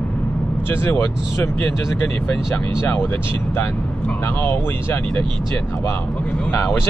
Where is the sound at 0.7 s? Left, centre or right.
Left.